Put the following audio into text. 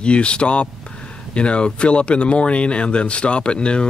You stop, you know, fill up in the morning and then stop at noon.